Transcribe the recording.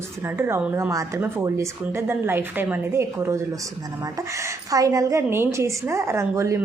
చూస్తున్నట్టు రౌండ్గా మాత్రమే ఫోల్డ్ చేసుకుంటే దాని లైఫ్ టైం అనేది ఎక్కువ రోజులు వస్తుంది అనమాట. ఫైనల్గా నేను చేసిన రంగోలీ.